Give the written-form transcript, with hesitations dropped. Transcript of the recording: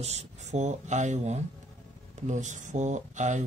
4i1 plus 4i.